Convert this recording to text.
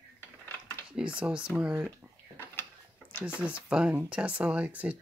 She's so smart. This is fun. Tessa likes it.